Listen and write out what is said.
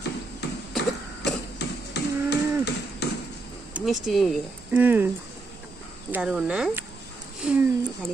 মিষ্টি নি রে। দারুণ না? খালি।